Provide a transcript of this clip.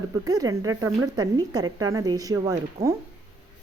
பருப்புக்கு 2.5 டம்ளர் தண்ணி கரெக்டான ரேஷியோவாக இருக்கும்.